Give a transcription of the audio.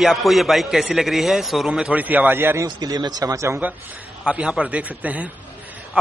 आपको ये बाइक कैसी लग रही है? शोरूम में थोड़ी सी आवाज़ें आ रही हैं, उसके लिए मैं क्षमा चाहूँगा। आप यहाँ पर देख सकते हैं।